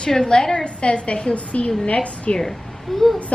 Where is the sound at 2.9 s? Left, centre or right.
Centre.